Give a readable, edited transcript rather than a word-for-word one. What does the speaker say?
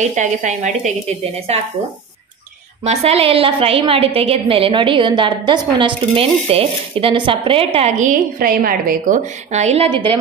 ಲೈಟಾಗಿ ಫ್ರೈ ಮಾಡಿ ತೆಗಿತಿದ್ದೇನೆ, ಸಾಕು. ಮಸಾಲೆ ಎಲ್ಲ ಫ್ರೈ ಮಾಡಿ ತೆಗೆದ್ಮೇಲೆ ನೋಡಿ, ಒಂದು ಅರ್ಧ ಸ್ಪೂನಷ್ಟು ಮೆಂತೆ, ಇದನ್ನು ಸಪ್ರೇಟಾಗಿ ಫ್ರೈ ಮಾಡಬೇಕು. ಇಲ್ಲದಿದ್ದರೆ.